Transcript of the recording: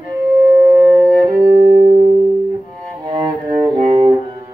(no speech)